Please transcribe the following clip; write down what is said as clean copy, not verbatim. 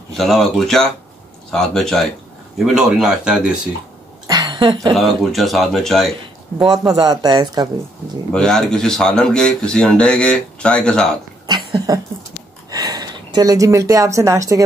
तला हुआ कुलचा साथ में चाय, ये भी लाहौरी नाश्ता है देसी। तला हुआ कुलचा साथ में चाय, बहुत मजा आता है इसका भी जी, बगैर किसी सालन के, किसी अंडे के, चाय के साथ। चले जी, मिलते हैं आपसे नाश्ते के।